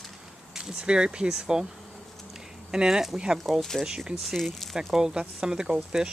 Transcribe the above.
It's very peaceful. And in it we have goldfish. You can see that gold, that's some of the goldfish.